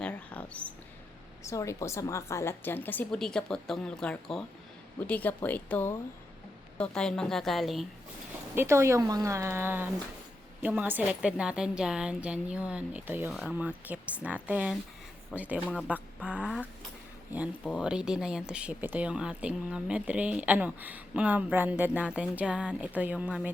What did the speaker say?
Warehouse. Sorry po sa mga kalat dyan kasi budiga po tong lugar ko. Budiga po ito. Ito tayo manggagaling. Dito yung mga selected natin dyan, dyan yun. Ito yung ang mga keeps natin. Tapos ito yung mga backpack. Yan po, ready na yan to ship. Ito yung ating mga medre, ano, mga branded natin dyan. Ito yung mga.